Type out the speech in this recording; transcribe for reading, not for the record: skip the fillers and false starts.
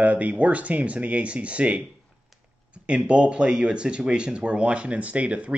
The worst teams in the ACC. In bowl play, you had situations where Washington State, a 3